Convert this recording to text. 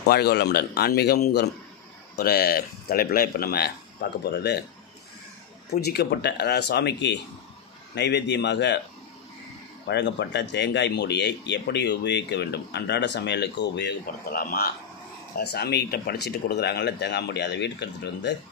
வாழ்க வளமுடன். ஆன்மீகம்ங்கிற ஒரு தலைப்பில் இப்போ நம்ம பார்க்க போகிறது பூஜிக்கப்பட்ட, அதாவது சாமிக்கு நைவேத்தியமாக வழங்கப்பட்ட தேங்காய் மூடியை எப்படி உபயோகிக்க வேண்டும், அன்றாட சமையலுக்கு உபயோகப்படுத்தலாமா? சாமிக்கிட்ட படைச்சிட்டு கொடுக்குறாங்கல்ல தேங்காய் மூடி, அதை வீட்டுக்கு எடுத்துகிட்டு வந்து.